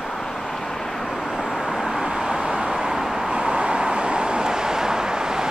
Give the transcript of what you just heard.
(no speech)